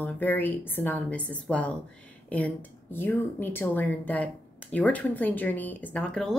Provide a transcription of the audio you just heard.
Very synonymous as well. And you need to learn that your twin flame journey is not going to look